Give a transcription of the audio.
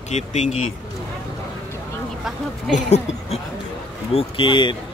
Bukit Tinggi. Tinggi Panggabean. Bukit.